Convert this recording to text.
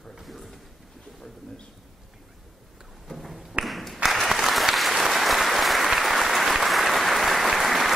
Right here. It's hard to miss.